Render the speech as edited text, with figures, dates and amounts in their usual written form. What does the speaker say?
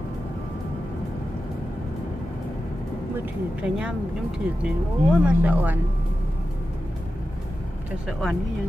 บ่ถืกแต่ยามถืกนี่ โอ้ย มาสะออน แต่สะออนคือหยัง